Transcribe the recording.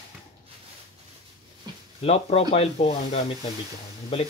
Low profile po ang gamit na video card. Ibalik.